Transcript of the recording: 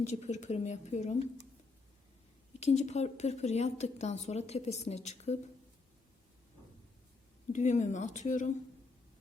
İkinci pırpırımı yapıyorum. İkinci pırpırı yaptıktan sonra tepesine çıkıp düğümümü atıyorum.